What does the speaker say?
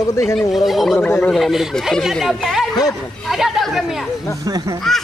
দেখে নি ওরা। আমরা।